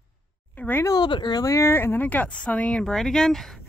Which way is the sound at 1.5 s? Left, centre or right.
Left.